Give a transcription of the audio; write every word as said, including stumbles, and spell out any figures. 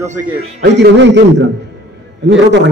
No sé qué es. Ahí tironeen que entran. En un rato arrancamos.